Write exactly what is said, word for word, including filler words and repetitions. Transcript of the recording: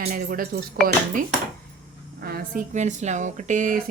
అనేది కూడా చూసుకోవాలండి. సీక్వెన్స్లో ఒకటే.